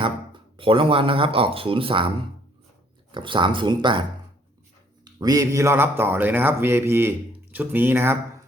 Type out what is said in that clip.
ครับผลรางวัลนะครับออก 03 กับ 308 VIP รอรับต่อเลยนะครับ VIP ชุดนี้นะครับ